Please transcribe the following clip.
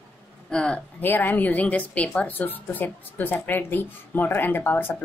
Here I am using this paper to separate the motor and the power supply.